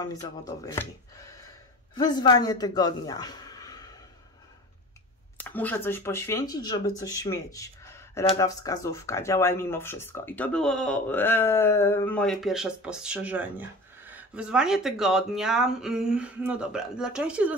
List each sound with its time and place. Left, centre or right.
0.0 s speech: centre
5.4 s speech: centre